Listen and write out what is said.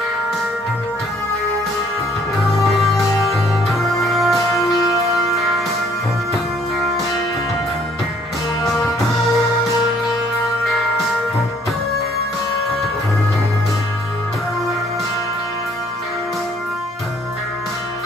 (no speech)